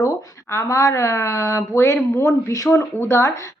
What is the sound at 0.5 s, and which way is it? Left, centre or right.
Speech, left.